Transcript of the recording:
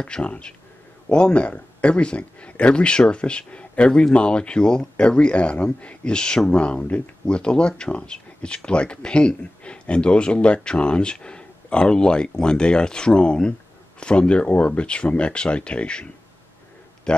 Electrons. All matter, everything, every surface, every molecule, every atom is surrounded with electrons. It's like paint, and those electrons are light when they are thrown from their orbits from excitation.